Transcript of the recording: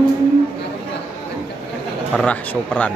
Perah soperan.